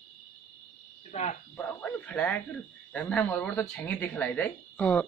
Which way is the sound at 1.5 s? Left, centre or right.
Centre.